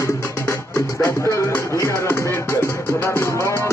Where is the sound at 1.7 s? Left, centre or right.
Left.